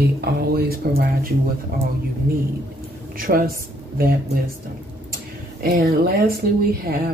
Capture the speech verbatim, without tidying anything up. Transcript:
Always provide you with all you need. Trust that wisdom. And lastly, we have